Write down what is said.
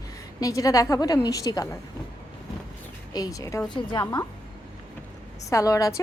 Next যেটা দেখাবো এটা মিষ্টি কালার। এই যে এটা হচ্ছে জামা, সালোয়ার আছে।